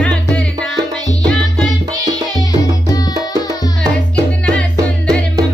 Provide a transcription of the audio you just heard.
करना मैया करती है अरदास। कितना सुंदर।